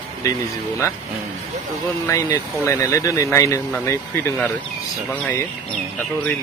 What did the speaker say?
दैनि जिबौ ना, बेखौ नायनो खावलायनायलाय दिनै नायनो होननानै फैदों आरो जेसेबां हायो। दाथ'।